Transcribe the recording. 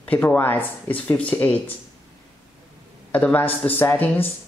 Paperwhite is 58. Advanced settings.